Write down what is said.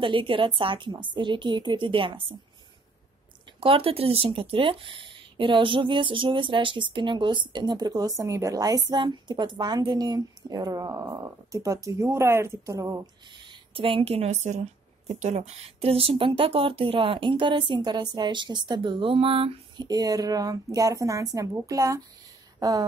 Dalykai yra atsakymas ir reikia į jį kreipti dėmesį. Korta 34 yra žuvys. Žuvys reiškia pinigus, nepriklausomybę ir laisvę, taip pat vandenį ir taip pat jūrą ir taip toliau, tvenkinius ir taip toliau. 35 korta yra inkaras. Inkaras reiškia stabilumą ir gerą finansinę būklę.